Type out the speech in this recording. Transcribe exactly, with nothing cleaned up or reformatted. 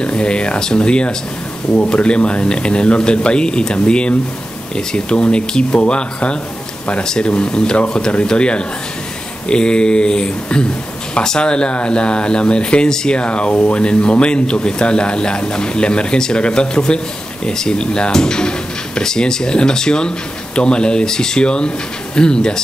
Eh, hace unos días hubo problemas en, en el norte del país y también, es decir, todo un equipo baja para hacer un, un trabajo territorial. Eh, pasada la, la, la emergencia o en el momento que está la, la, la, la emergencia, la catástrofe, es decir, la Presidencia de la Nación toma la decisión de hacer